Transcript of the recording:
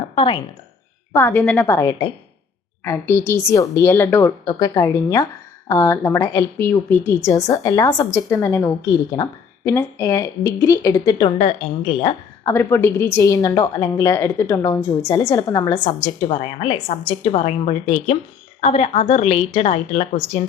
പറയുന്നത്. അപ്പോൾ ആദ്യം തന്നെ പറയട്ടെ, TTCയോ DLEഡോ ഒക്കെ കഴിഞ്ഞ നമ്മുടെ LP UP teachers എല്ലാ സബ്ജക്റ്റും തന്നെ നോക്കിയിരിക്കണം. പിന്നെ ഡിഗ്രി എടുത്തിട്ടുണ്ട് എങ്കിൽ അവരിപ്പോൾ ഡിഗ്രി ചെയ്യുന്നുണ്ടോ അല്ലെങ്കിൽ എടുത്തിട്ടുണ്ടോ എന്ന് ചോദിച്ചാൽ ചിലപ്പോൾ നമ്മൾ സബ്ജക്റ്റ് പറയാം അല്ലേ. സബ്ജക്റ്റ് പറയുമ്പോഴത്തേക്കും അവർ അത് റിലേറ്റഡ് ആയിട്ടുള്ള ക്വസ്റ്റ്യൻസ്.